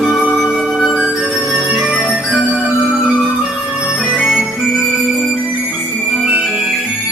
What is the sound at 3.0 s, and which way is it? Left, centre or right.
Music, centre.